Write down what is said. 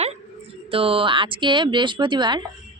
তো আজকে বৃহস্পতিবার।